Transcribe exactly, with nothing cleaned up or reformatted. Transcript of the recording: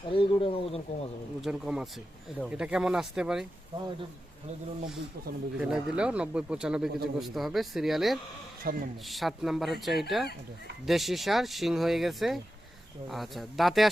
আর এই গরুটার ওজন কম আছে ভাই। ওজন কম আছে। এটাও। এটা কেমন আসতে পারে? হ্যাঁ, এটা ফেলে দিল নব্বই পঁচানব্বই কেজি। ফেলে দিলেও নব্বই পঁচানব্বই কেজি গোস্ত হবে। সিরিয়ালের সাত নম্বর। সাত নাম্বার হচ্ছে এটা। এটা। দেশি সার, শিং হয়ে গেছে। আচ্ছা, দাঁতে।